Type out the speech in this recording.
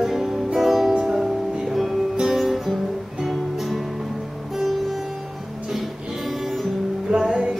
นต้องทำเดียว ที่อีกไกล